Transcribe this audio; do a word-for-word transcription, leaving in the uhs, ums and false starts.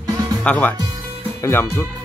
À không phải, em nhầm chút.